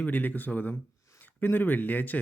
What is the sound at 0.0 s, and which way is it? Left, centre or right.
Speech, left.